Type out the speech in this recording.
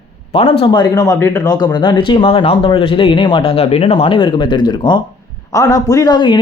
பணம் சம்பாதிக்கணும் அப்படின்ற நோக்கம் இருந்தால் நிச்சயமாக நாம் தமிழர் கட்சியில இணைய மாட்டாங்க அப்படின்னு நம்ம அனைவருக்குமே தெரிஞ்சிருக்கும். ஆனால் புதிதாக